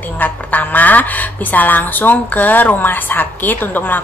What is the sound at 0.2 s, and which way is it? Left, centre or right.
Speech, left.